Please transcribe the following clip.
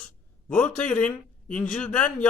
Voltaire'in İncil'den.